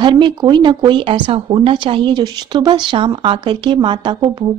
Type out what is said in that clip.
घर में कोई ना कोई ऐसा होना चाहिए जो सुबह शाम आकर के माता को भोग।